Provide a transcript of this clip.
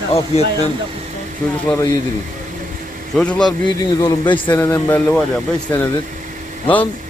Afiyetten çocuklara yedirin. Çocuklar büyüdünüz oğlum, 5 seneden belli var ya, 5 senedir. Lan.